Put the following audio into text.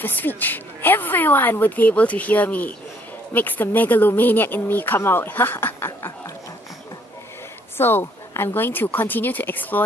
A speech, everyone would be able to hear me. Makes the megalomaniac in me come out. So, I'm going to continue to explore.